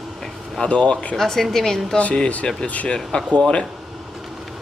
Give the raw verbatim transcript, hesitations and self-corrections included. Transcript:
Eh, ad occhio. A sentimento. Sì, sì, a piacere. A cuore.